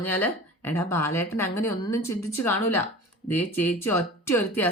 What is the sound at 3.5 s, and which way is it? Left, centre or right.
Speech, centre.